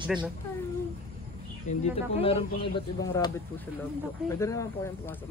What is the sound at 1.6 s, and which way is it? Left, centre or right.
Speech, left.